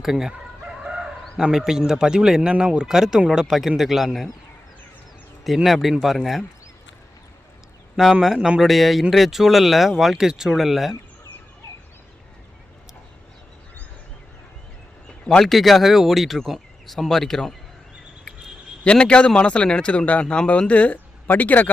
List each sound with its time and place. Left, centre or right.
0.0 s speech: centre
5.6 s speech: centre
8.2 s speech: centre
15.3 s a man's voice: centre
15.5 s speech: centre
18.9 s a man's voice: centre